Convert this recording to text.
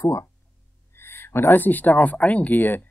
Vor. Und als ich darauf eingehe,